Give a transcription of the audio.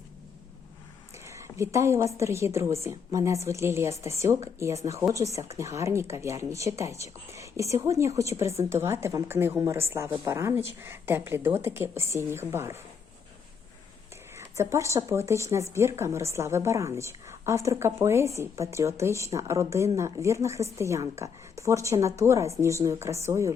Вітаю вас, дорогі друзі! Мене звуть Лілія Стасюк, і я знаходжуся в книгарні кав'ярні «Читайчик». І сьогодні я хочу презентувати вам книгу Мирослави Баранич «Теплі дотики осінніх барв». Це перша поетична збірка Мирослави Баранич, авторка поезій, патріотична, родинна, вірна християнка, творча натура з ніжною красою.